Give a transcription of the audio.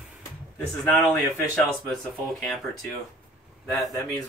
This is not only a fish house, but it's a full camper too. That means